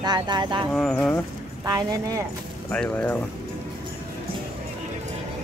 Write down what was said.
ตายตายตาย อ่าฮะ ตายแน่ ไปแล้ว.